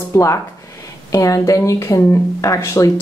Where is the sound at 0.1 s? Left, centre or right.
Left.